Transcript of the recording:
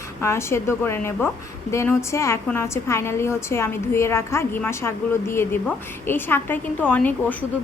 সেদ্ধ করে নেব। দেন হচ্ছে এখন হচ্ছে ফাইনালি হচ্ছে আমি ধুয়ে রাখা গিমা শাকগুলো দিয়ে দিব। এই শাকটাই কিন্তু অনেক ওষুধ।